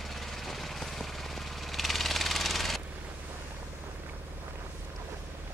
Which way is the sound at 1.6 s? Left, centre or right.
Centre.